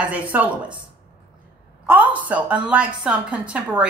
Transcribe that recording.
As a soloist. Also, unlike some contemporary